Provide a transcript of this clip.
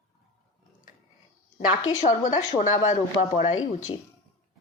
নাকে সর্বদা সোনা বা রূপা পরাই উচিত।